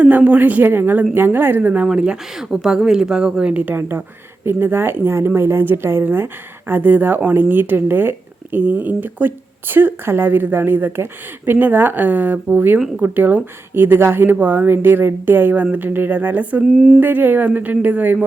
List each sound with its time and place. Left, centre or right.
0.0 s speech: right
1.9 s speech: centre
3.7 s speech: right